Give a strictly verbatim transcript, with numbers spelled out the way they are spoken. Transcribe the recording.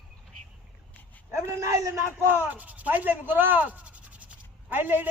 এবারে না আইলে না কর, ফাইজলামি করস আইলে।